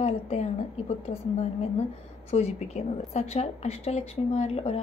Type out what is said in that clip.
കാലത്തെയാണ് ഈ പുത്രസന്താനം എന്ന് സൂചിപ്പിക്കുന്നത്. സാക്ഷാൽ അഷ്ടലക്ഷ്മിമാരിൽ.